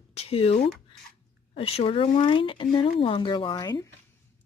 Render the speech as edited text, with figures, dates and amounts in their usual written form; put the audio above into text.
Two, a shorter line and then a longer line.